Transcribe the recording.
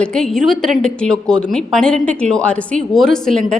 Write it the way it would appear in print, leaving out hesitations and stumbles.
22 kilo கோதுமை, 12 kilo அரிசி, ஒரு சிலிண்டர்.